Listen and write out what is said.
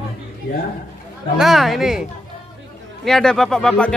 Ya. Nah, ini. Ini ada bapak-bapak.